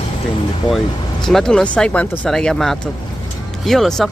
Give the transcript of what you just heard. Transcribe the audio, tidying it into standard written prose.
Quindi poi... Ma tu non sai quanto sarai amato. Io lo so.